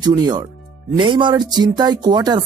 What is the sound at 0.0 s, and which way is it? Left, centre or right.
Speech, centre.